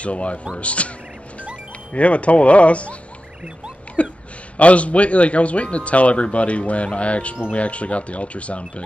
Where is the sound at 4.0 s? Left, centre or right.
Left.